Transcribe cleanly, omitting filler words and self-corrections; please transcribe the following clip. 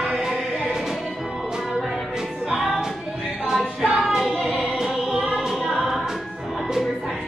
I want a wedding ring surrounded by diamonds, platinum, a big reception.